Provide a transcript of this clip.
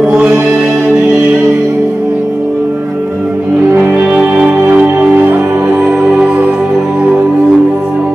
Winning.